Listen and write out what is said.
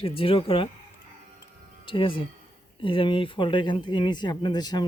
Zero করা, ঠিক আছে। এই যে আমি এই ফলটা এখান থেকে নিয়েছি আপনাদের সামনে।